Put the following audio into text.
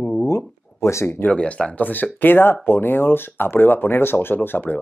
Pues sí, yo creo que ya está. Entonces queda poneros a prueba, poneros a vosotros a prueba.